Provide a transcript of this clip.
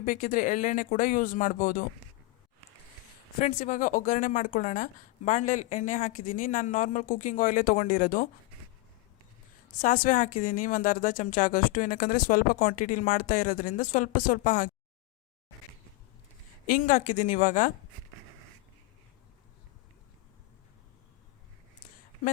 ಬೇಕಿದ್ರೆ ಎಳ್ಳೆಣ್ಣೆ ಕೂಡ ಯೂಸ್ ಮಾಡ್ಬೋದು. ಫ್ರೆಂಡ್ಸ್, ಇವಾಗ ಒಗ್ಗರಣೆ ಮಾಡ್ಕೊಳ್ಳೋಣ. ಬಾಣಲೆಯಲ್ಲಿ ಎಣ್ಣೆ ಹಾಕಿದ್ದೀನಿ. ನಾನು ನಾರ್ಮಲ್ ಕುಕ್ಕಿಂಗ್ ಆಯಿಲೇ ತೊಗೊಂಡಿರೋದು. ಸಾಸಿವೆ ಹಾಕಿದ್ದೀನಿ ಒಂದು ಅರ್ಧ ಚಮಚ ಆಗೋಷ್ಟು. ಏನಕ್ಕಂದರೆ ಸ್ವಲ್ಪ ಕ್ವಾಂಟಿಟಿಲಿ ಮಾಡ್ತಾ ಇರೋದ್ರಿಂದ ಸ್ವಲ್ಪ ಸ್ವಲ್ಪ ಹಾಕಿ. ಹಿಂಗೆ ಹಾಕಿದ್ದೀನಿ ಇವಾಗ.